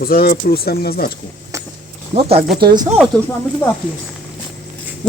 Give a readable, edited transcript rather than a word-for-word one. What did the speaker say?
Poza plusem na znaczku. No tak, bo to jest, o, to już mamy dwa plusy.